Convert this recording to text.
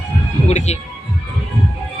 గుడికి.